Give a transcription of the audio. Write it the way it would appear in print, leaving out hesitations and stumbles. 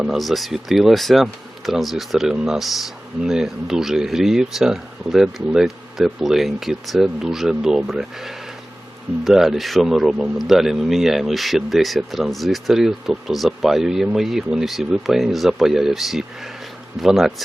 У нас засвітилася. Транзистори у нас не дуже гріються, ледь-ледь тепленькі. Це дуже добре. Далі що ми робимо? Далі ми міняємо ще 10 транзисторів, тобто запаюємо їх, вони всі випаяні, запаяю всі 12.